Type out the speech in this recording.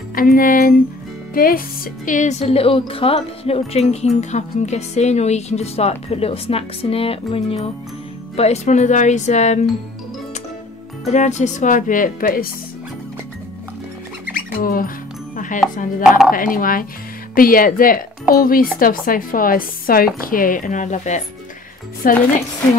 And then this is a little cup, little drinking cup I'm guessing, or you can just like put little snacks in it when you're, but it's one of those, I don't know how to describe it, but it's, oh, I hate the sound of that, but anyway. But yeah, all these stuff so far is so cute and I love it. So the next thing